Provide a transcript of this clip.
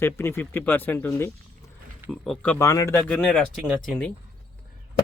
Stepney 50% ఉంది. ఒక్క bonnet దగ్గరనే రస్టింగ్ వచ్చింది.